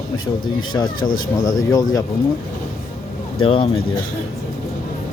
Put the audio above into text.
Yapmış olduğu inşaat çalışmaları, yol yapımı devam ediyor.